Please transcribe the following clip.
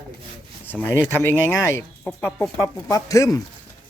สมัยนี้ทำเองง่ายๆปุ๊บปั๊บปุ๊บปั๊บปุ๊บปั๊บทึม